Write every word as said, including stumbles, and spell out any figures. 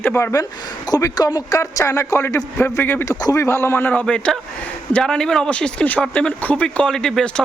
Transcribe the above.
নিতে পারবেন। খুবই চমৎকার চায়না কোয়ালিটি ফেব্রিকের ভিতর খুবই ভালো মানের হবে এটা। যারা নেবেন অবশ্যই স্ক্রিনশট নেবেন, খুবই কোয়ালিটি বেস্ট।